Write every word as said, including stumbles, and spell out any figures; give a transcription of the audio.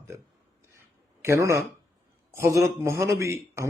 দেন। কেননা হজরত মহানবী।